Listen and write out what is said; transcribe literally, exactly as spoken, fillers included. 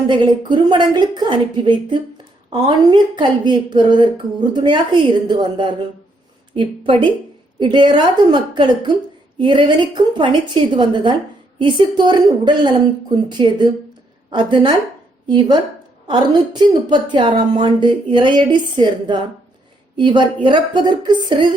குழந்தைகளை குருமடங்களுக்கு அனுப்பி வைத்து ஆன்மீக கல்வியை பெறுவதற்கு உறுதுணையாக இருந்து வந்தார்கள். இப்படி இடையறாத மக்களுக்கும் இறைவனுக்கும் பணி செய்து வந்ததால் இசித்தோரின் உடல் நலம் குன்றியது. அதனால் இவர் அறுநூற்றி முப்பத்தி ஆறாம் ஆண்டு இறையடி சேர்ந்தார். இவர் இறப்பதற்கு சிறிது.